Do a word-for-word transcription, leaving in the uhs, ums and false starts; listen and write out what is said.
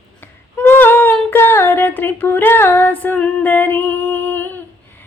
Omkara Tripura Sundari.